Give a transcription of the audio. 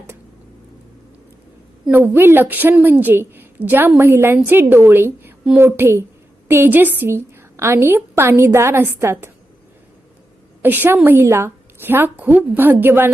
नववे लक्षण म्हणजे ज्या महिलांचे डोळे मोठे, तेजस्वी आणि पाणीदार असतात, अशा महिला ह्या खूप भाग्यवान.